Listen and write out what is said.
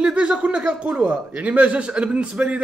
اللي déjà كنا كنقولوها، يعني ما جاش. أنا بالنسبة لي.